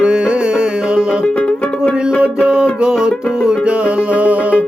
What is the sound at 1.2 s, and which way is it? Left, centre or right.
Music, left.